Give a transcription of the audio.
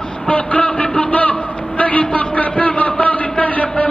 Покров и поток, да ги подкрепим в този тежък момент.